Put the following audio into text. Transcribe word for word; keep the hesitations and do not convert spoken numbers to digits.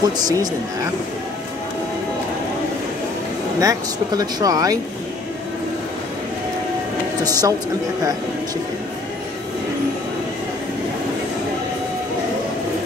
Good seasoning there. Next, we're gonna try the salt and pepper chicken.